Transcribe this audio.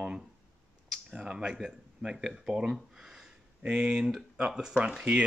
On, make that the bottom. And up the front here,